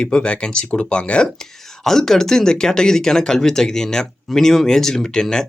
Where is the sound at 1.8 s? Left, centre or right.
Centre.